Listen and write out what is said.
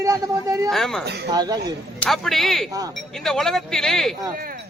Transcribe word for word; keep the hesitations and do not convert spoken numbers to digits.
அந்த பக்கம் தெரியும். ஆமா. அதான் சரி. அப்படி இந்த உலகத்திலே. ஆ.